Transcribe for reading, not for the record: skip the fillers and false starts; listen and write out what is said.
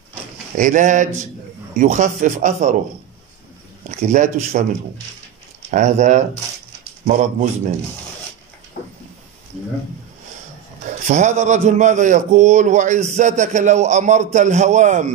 علاج يخفف أثره لكن لا تشفى منه، هذا مرض مزمن. فهذا الرجل ماذا يقول؟ وعزتك لو أمرت الهوام.